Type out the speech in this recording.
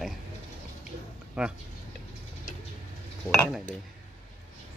Phủi cái này đi.